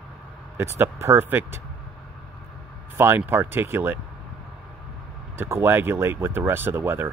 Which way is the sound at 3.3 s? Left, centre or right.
Right.